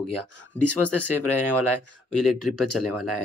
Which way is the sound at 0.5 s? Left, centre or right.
Right.